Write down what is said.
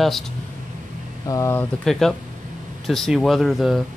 Test the pickup to see whether the